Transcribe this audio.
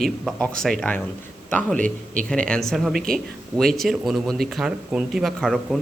বা oxide ion. তাহলে এখানে অ্যান্সার হবে কি, ওয়েচের অনুবন্ধী ক্ষার কোনটি বা ক্ষারক কোনটি?